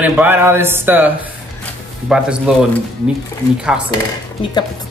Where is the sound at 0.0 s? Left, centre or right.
Centre.